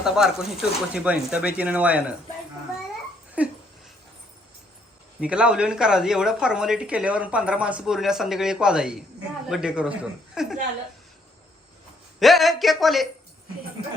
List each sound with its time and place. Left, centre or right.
0.0 s speech: centre
3.4 s a sound: centre
5.2 s speech: centre
12.2 s speech: centre